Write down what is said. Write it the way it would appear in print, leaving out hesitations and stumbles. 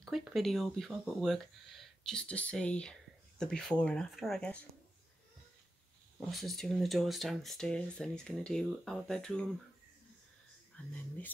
Quick video before I go to work, just to see the before and after, I guess. Ross is doing the doors downstairs, then he's going to do our bedroom, and then this.